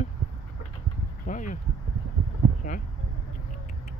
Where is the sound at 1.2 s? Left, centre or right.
Left.